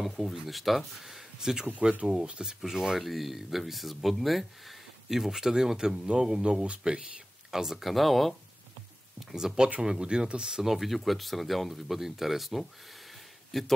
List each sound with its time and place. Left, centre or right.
0.0 s speech: centre
1.7 s speech: right
3.0 s speech: centre
7.5 s speech: centre
9.3 s speech: centre